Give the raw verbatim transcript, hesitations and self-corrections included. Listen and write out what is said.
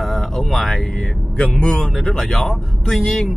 Ở ngoài gần mưa nên rất là gió. Tuy nhiên.